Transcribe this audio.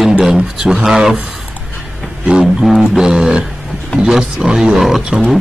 Them to have a good just on your auto move.